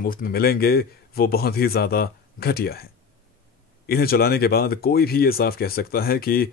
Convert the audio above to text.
मुफ्त में मिलेंगे वो बहुत ही ज़्यादा घटिया है। इन्हें चलाने के बाद कोई भी ये साफ कह सकता है कि।